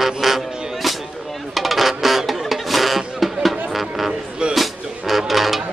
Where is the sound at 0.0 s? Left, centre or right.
Centre.